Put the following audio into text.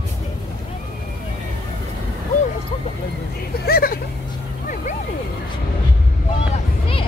Oh, it's chocolate. Oh, really? Oh, that's sick.